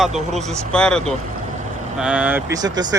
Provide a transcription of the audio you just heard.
Грузи спереду. 50.